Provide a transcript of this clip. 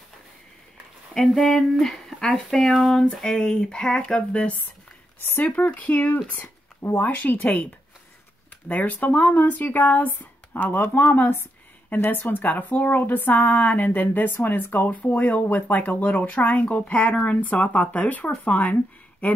And then I found a pack of this super cute washi tape. There's the llamas, you guys. I love llamas. And this one's got a floral design, and then this one is gold foil with like a little triangle pattern. So I thought those were fun. And